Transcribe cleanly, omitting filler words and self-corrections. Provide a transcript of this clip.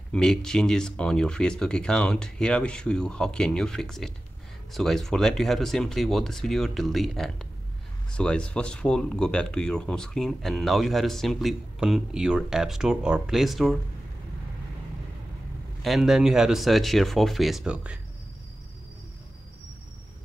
Make changes on your Facebook account. Here I will show you how can you fix it. So guys, for that you have to simply watch this video till the end. So guys, first of all, go back to your home screen, and now you have to simply open your App Store or Play Store, and then you have to search here for Facebook.